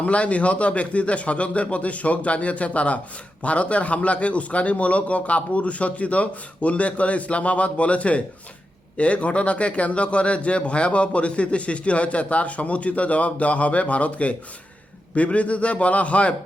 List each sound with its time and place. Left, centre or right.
0.0 s a man's voice: left